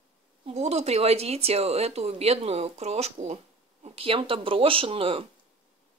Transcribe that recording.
Буду приводить эту бедную крошку, кем-то брошенную.